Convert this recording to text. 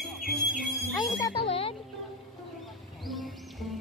Ay, tatawid?